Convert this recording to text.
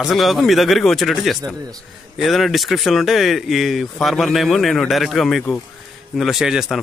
అసలు కాక మీ దగ్గరికి వచ్చేటట్టు చేస్తాను. ఏదైనా డిస్క్రిప్షన్లో ఉంటే ఈ ఫార్మర్ నేమ్ నేను డైరెక్ట్గా మీకు ఇందులో షేర్ చేస్తాను.